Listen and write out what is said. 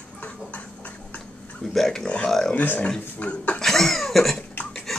We back in Ohio, man. This nigga fool.